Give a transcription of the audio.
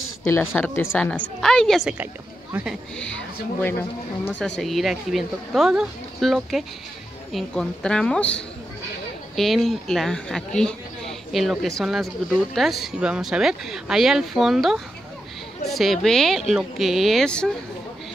De las artesanas. ¡Ay, ya se cayó! Bueno, vamos a seguir aquí viendo todo lo que encontramos aquí en lo que son las grutas. Y vamos a ver, ahí al fondo se ve lo que es.